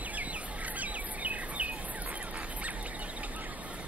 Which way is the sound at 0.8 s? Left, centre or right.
Right.